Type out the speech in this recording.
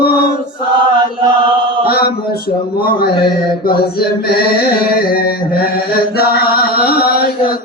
সালাম। শমে বজমে হেদায়ত।